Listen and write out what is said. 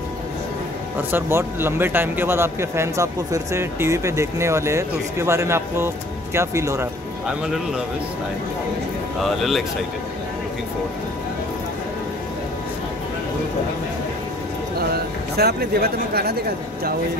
और सर, बहुत लंबे टाइम के बाद आपके फैंस आपको फिर से टीवी पे देखने वाले हैं, तो उसके बारे में आपको क्या फील हो रहा है? I am a little nervous, I am little excited, looking forward. Sir, आपने देवा गाना देखा जाओ?